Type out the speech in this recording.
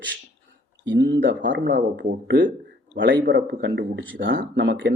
இந்த ஃபார்முலாவை போட்டு வலைபரப்பு கண்டுபிடிச்சி தான் நமக்கு என்ன.